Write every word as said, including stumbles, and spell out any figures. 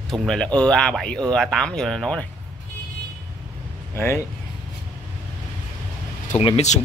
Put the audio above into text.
Thùng này là E A bảy, E A tám rồi nó này. Đấy. Thùng này Mitsubishi.